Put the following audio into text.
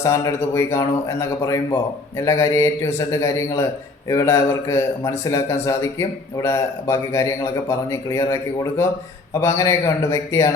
സാറിന്റെ അടുത്ത് പോയി കാണൂ എന്നൊക്കെ പറയുമ്പോൾ എല്ലാ കാര്യം A to Z കാര്യങ്ങൾ ഇവിടെ അവർക്ക് മനസ്സിലാക്കാൻ സാധിക്കും. ഇവിടെ ബാക്കി കാര്യങ്ങളൊക്കെ പറഞ്ഞ് ക്ലിയറാക്കി കൊടുക്കും. അപ്പോൾ അങ്ങനെയൊക്കെ ഉണ്ട് വ്യക്തിയാണ്.